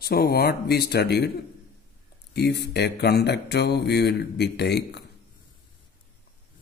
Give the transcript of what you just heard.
So what we studied, if a conductor we will be take.